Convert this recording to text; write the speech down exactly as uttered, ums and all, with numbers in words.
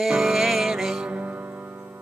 Waiting.